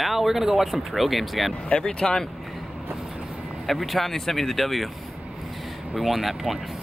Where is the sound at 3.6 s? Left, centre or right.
Centre.